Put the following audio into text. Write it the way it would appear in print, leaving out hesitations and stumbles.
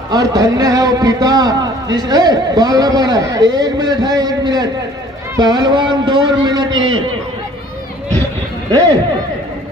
और धन्य है वो पिता जिस बाल पड़ा। 1 मिनट है, 1 मिनट पहलवान, 2 मिनट 1।